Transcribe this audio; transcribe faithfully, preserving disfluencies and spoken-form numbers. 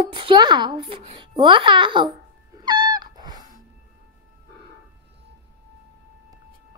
Twelve. Wow.